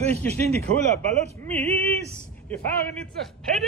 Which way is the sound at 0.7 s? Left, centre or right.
Centre.